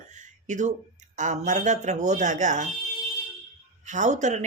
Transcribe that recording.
ಇದು ಆ ಮರದ ಹತ್ರ ಹೋದಾಗ ಹಾವು ಥರನೇ.